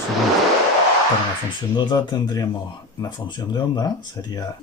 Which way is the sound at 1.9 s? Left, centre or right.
Left.